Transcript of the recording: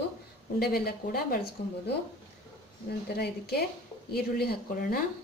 ಉಂಡೆ ಬೆಲ್ಲ ಕೂಡ ಬಳಸ್ಕೊಬೋದು. ನಂತರ ಇದಕ್ಕೆ ಈರುಳ್ಳಿ ಹಾಕ್ಕೊಳ್ಳೋಣ.